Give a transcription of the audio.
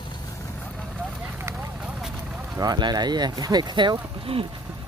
Rồi lại đẩy cái máy kéo.